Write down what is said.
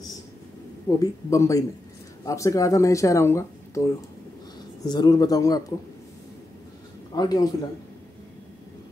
वो भी बम्बई में। आपसे कहा था नए शहर आऊँगा तो ज़रूर बताऊँगा आपको। आ गया हूँ फ़िलहाल।